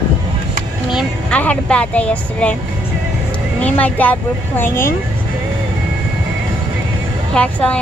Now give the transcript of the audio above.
I had a bad day yesterday. Me and my dad were playing. He accidentally